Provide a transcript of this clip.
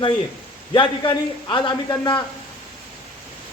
नाहीये. या ठिकाणी आज आम्ही त्यांना.